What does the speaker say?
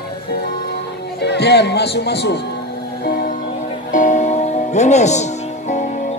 Tian, masuk, masuk. Yunus.